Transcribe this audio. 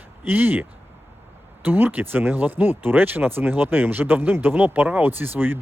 І турки це не глотнуть, Туреччина це не глотне. Їм вже давним-давно пора оці свої.